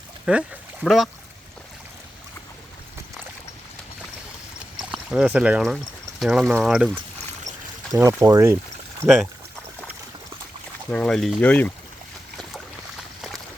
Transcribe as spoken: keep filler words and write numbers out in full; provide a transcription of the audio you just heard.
ഏ ഇവിടെ വാ. അത് രസമല്ലേ കാണാൻ? ഞങ്ങളെ നാടും ഞങ്ങളെ പുഴയും അല്ലേ, ഞങ്ങളെ ലിയോയും.